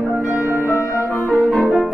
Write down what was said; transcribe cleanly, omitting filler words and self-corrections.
(no speech)